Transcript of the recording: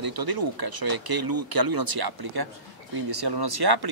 Detto De Luca, cioè che a lui non si applica, quindi se a lui non si applica.